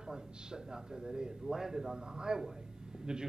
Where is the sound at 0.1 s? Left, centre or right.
Centre.